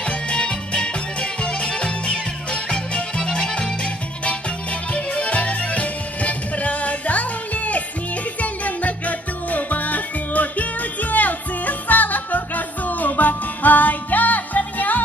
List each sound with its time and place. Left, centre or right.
0.0 s music: left